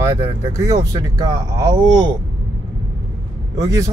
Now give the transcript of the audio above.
되는데 그게 없으니까 아우 여기.